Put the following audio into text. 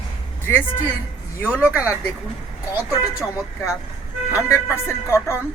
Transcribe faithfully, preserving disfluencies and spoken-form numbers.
ড্রেসটির yellow colour দেখুন কতটা চমৎকার, hundred percent cotton.